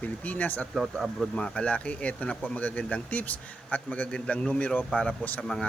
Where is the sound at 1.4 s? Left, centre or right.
Left.